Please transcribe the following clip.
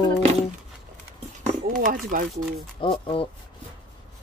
오 하지 말고. 어.